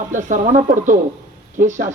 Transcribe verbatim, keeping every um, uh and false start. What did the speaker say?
आपल्या सर्वांना पडतो. हे शासन.